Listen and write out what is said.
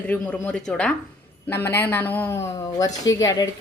ರೀ ಮುರುಮುರಿ ಚೂಡ. ನಮ್ಮ ಮನ್ಯಾಗ ನಾನು ವರ್ಷಿಗೆ ಎರಡೆರಡು.